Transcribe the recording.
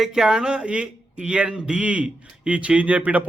ക്കാണ് ഈ ND, ഈ ചീഞ്ഞപ്പിയുടെ.